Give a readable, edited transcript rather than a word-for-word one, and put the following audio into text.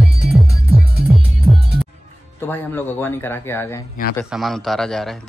तो भाई हम लोग अगवानी करा के आ गए, यहाँ पे सामान उतारा जा रहा है।